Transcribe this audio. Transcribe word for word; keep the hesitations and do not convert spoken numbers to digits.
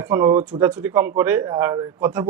এখন ও ছুটাছুটি কম করে আর কথা।